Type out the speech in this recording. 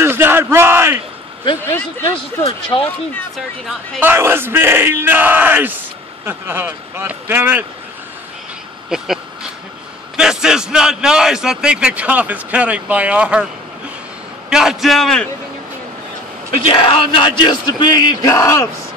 Is not right! This is for chalking. Sir, do not pay. I was being nice! God damn it! This is not nice! I think the cop is cutting my arm. God damn it! Yeah, I'm not used to being in cuffs!